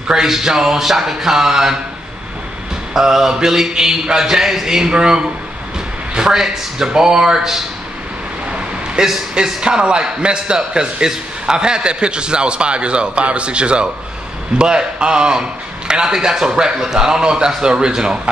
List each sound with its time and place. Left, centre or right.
0.1 s speech: centre
2.9 s speech: centre
8.5 s a sound: right
9.0 s a man's voice: centre